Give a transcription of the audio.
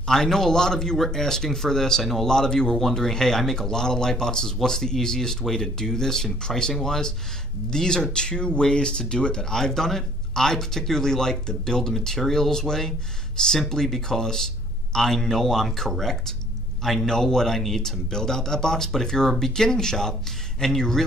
I know a lot of you were asking for this. I know a lot of you were wondering, hey, I make a lot of lightboxes. What's the easiest way to do this in pricing wise? These are two ways to do it that I've done it. I particularly like the bill of materials way, simply because I know I'm correct. I know what I need to build out that box. But if you're a beginning shop and you really